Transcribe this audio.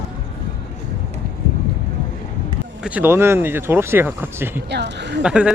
그치, 너는 이제 졸업식에 가깝지. 야. 나는.